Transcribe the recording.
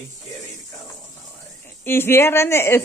Quiere ir Carona, vaya. Y fíjate, René,